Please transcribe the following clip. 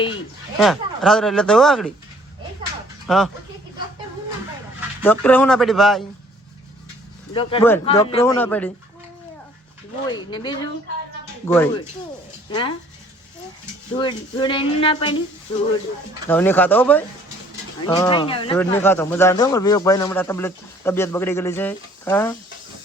હે, રાત્રે લેતો હો આગળ. હા, ડોક્ટરે હું ના પડી ભાઈ? ડોક્ટર. બોલ, ડોક્ટર હું ના પડી? ગોળી ને બીજું? ગોળી. હે, ધૂળ ધૂળ એની ના પડી ધૂળ. હવે નહીં ખાતો હો ભાઈ. હા, ધૂળ નહીં ખાતો, મજા આવે. વિવેકભાઈ ને હમણાં તબિયત બગડી ગયેલી છે. હા.